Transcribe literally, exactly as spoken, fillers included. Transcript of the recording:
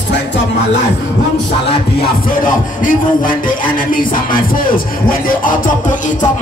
Strength of my life, whom shall I be afraid of? Even when the enemies are my foes, when they ought up to eat up.